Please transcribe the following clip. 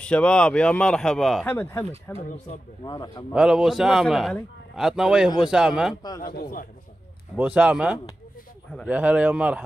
الشباب يا مرحبا. حمد حمد حمد. مرحبا. هلا أبو أسامة، عطنا وجه أبو أسامة. أبو أسامة يا هلا يا مرحبا.